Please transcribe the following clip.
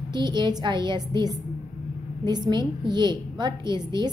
THIS, this. This mean ये। What is this?